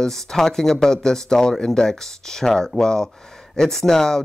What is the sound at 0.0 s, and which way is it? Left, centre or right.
Speech, centre.